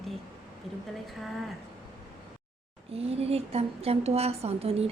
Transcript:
ด็กๆ ไปดูกันเลยค่ะ เอ๊ะเด็กๆจำตัวอักษรตัวนี้